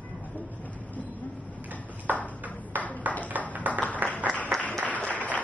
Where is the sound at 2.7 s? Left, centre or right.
Right.